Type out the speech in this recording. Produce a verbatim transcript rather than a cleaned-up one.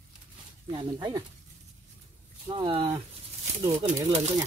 Nhà mình thấy nè, nó, nó đưa cái miệng lên cả nhà.